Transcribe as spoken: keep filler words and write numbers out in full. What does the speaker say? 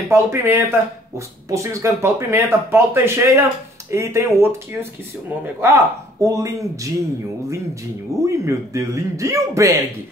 Paulo Pimenta, os possíveis candidatos Paulo Pimenta, Paulo Teixeira e tem o outro que eu esqueci o nome agora. Ah, o Lindinho, o Lindinho. Ui, meu Deus, Lindinho Berg.